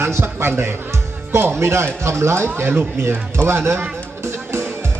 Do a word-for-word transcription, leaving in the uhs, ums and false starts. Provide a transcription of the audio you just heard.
ารสักปานใด ก็ไม่ได้ทำร้ายแก่ลูกเมียเขาว่านะ